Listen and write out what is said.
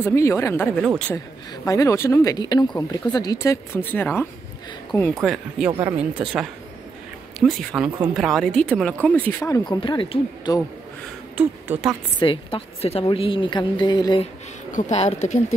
Cosa migliore è andare veloce. Vai veloce, non vedi e non compri. Cosa dite? Funzionerà? Comunque io veramente, cioè, come si fa a non comprare? Ditemelo, come si fa a non comprare tutto? Tutto, tazze, tazze, tavolini, candele, coperte, piante.